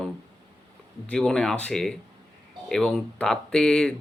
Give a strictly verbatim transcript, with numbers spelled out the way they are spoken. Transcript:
জীবনে আসে এবং তাতে।